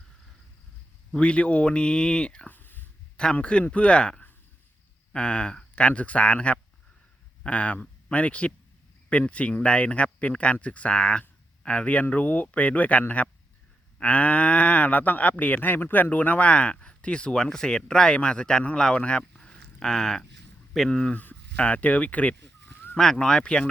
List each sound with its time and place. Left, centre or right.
1.1 s speech: centre
2.5 s a sound: left
3.3 s speech: left
23.0 s speech: centre